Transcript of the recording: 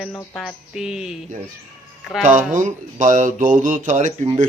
Senopati. Yes. Kral. Tahtın doğduğu tarih.